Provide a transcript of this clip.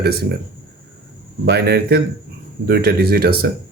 Decimal. বাইনারিতে দুইটা digit আছে।